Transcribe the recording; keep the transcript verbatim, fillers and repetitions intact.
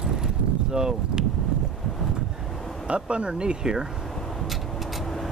So up underneath here,